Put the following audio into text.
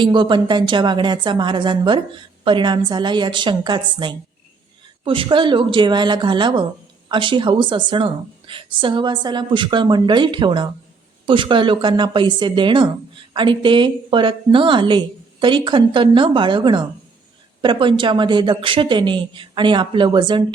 लिंगोपंतांच्या वागण्याचा महाराजांवर परिणाम झाला यात शंकाच नाही. पुष्कळ लोक जेवायला घालावं अशी हौस असणं, सहवासाला पुष्कळ मंडळी ठेवणं, पुष्कळ लोकांना पैसे देणं आणि ते परत न आले तरी खंत न बाळगणं, प्रपंचामध्ये दक्षतेने आणि आपलं वजन.